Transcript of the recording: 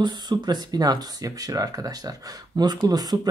Supraspinatus yapışır arkadaşlar. Musculus.